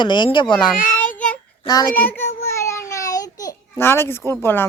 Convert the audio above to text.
சொல்லு, எங்கே போகலாம் நாளைக்கு? நாளைக்கு ஸ்கூல் போகலாம்.